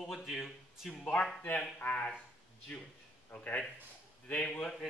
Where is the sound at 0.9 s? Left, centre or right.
Centre.